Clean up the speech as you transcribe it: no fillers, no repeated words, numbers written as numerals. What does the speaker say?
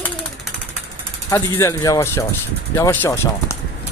Hadi gidelim yavaş yavaş. Yavaş yavaş ama.